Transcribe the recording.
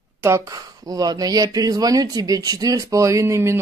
Так, ладно, я перезвоню тебе 4,5 минуты.